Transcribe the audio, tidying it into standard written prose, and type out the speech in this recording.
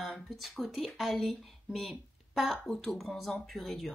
Un petit côté hâlé, mais pas auto-bronzant pur et dur.